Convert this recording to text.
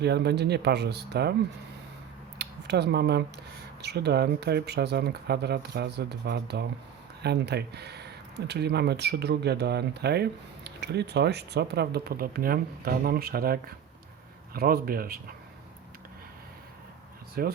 N będzie nieparzyste, wówczas mamy 3 do n przez n kwadrat razy 2 do n. Czyli mamy 3 drugie do n, czyli coś, co prawdopodobnie da nam szereg rozbieżny. W związku